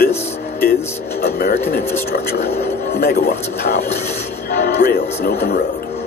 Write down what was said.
This is American infrastructure. Megawatts of power, rails and open road.